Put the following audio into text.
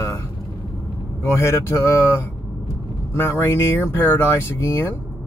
Gonna head up to Mount Rainier in Paradise again.